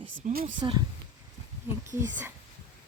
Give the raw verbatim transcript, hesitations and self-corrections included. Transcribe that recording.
Ось мусор якийсь.